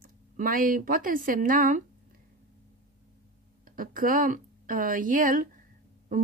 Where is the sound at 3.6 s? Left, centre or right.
Right.